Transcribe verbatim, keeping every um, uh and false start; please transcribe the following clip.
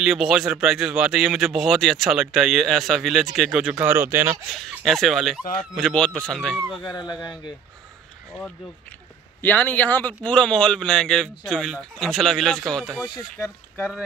लिए बहुत सरप्राइजेस बात है। ये मुझे बहुत ही अच्छा लगता है, ये ऐसा विलेज के जो घर होते हैं ना ऐसे वाले, मुझे बहुत पसंद है। वगैरह लगाएंगे और जो यानी यहाँ पर पूरा माहौल बनाएंगे जो इंशाल्लाह विलेज का होता है। कोशिश कर कर रहे।